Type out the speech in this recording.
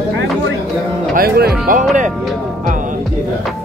Ayam goreng. Ayam goreng. Bawa boleh? Ha.